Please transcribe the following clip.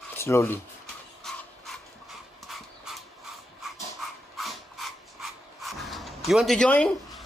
Slowly. You want to join?